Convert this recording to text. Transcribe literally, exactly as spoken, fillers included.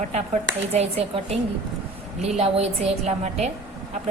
ફટાફટ થઈ જાય છે કટિંગ, લીલા હોય છે એટલા માટે. આપણે.